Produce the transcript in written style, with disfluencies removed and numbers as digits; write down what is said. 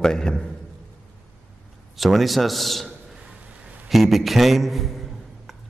Him. So when he says he became